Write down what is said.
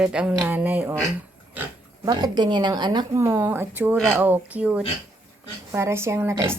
Ang nanay, oh. Bakit ganyan ang anak mo? Atsura, oh, cute. Para siyang naka.